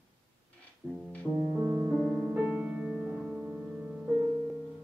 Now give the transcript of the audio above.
(no speech)